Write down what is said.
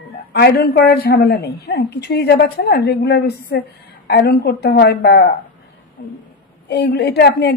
Iron করার ঝামেলা নেই। হ্যাঁ, কিছু হিজাব আছে না, রেগুলার বেসিসে আয়রন করতে হয় বা এইগুলো, এটা আপনি।